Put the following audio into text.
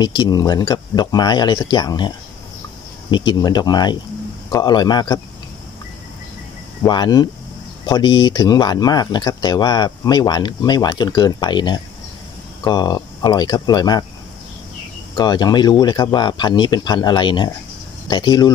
มีกลิ่นเหมือนกับดอกไม้อะไรสักอย่างเนี่ย มีกลิ่นเหมือนดอกไม้ ก็อร่อยมากครับ หวาน พอดีถึงหวานมากนะครับ แต่ว่าไม่หวานจนเกินไปนะ ก็อร่อยครับอร่อยมาก ก็ยังไม่รู้เลยครับว่าพันธุ์นี้เป็นพันธุ์อะไรนะ แต่ที่รู้